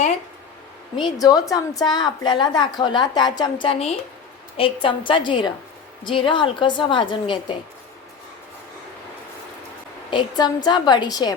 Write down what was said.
मी जो चमचा आपल्याला दाखवला त्या चमच्याने 1 चमचा जिरं, जिरं हलकंसं भाजून घेते. 1 चमचा बडीशेप.